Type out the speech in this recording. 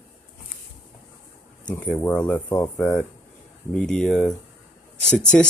Okay, where I left off at, media statistics.